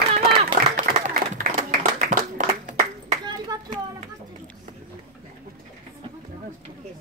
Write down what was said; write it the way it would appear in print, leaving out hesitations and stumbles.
Sono arrivato alla parte.